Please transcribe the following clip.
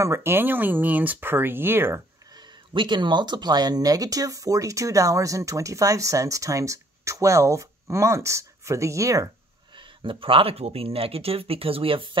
Remember, annually means per year. We can multiply a negative $42.25 times 12 months for the year. And the product will be negative because we have